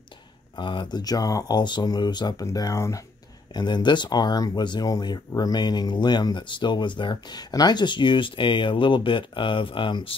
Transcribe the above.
The jaw also moves up and down. And then this arm was the only remaining limb that still was there. And I just used a little bit of